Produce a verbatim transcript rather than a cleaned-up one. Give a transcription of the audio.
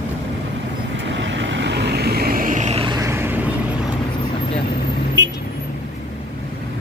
Sasakyan.